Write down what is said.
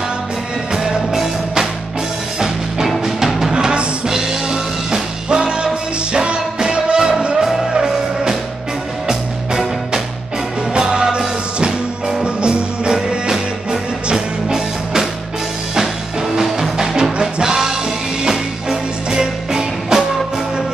I swim, but I wish I never learned. The water's too polluted with germs. I dive deep with these dead feet over.